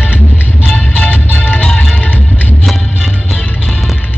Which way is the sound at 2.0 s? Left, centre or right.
Left.